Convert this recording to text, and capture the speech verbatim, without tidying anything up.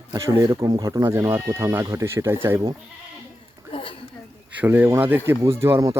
আসলে এরকম ঘটনা যেন আর কোথাও না ঘটে সেটাই চাইবো। আসলে ওনাদেরকে বুঝ দেওয়ার মতো।